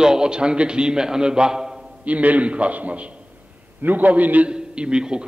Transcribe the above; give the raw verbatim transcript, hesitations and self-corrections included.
Over tankeklimaerne var i mellemkosmos. Nu går vi ned i mikrokosmos.